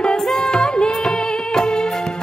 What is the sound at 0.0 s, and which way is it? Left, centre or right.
Music, centre.